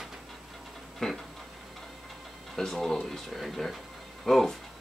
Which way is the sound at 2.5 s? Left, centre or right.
Centre.